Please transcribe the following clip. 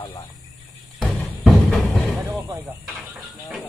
Ada rokok ika?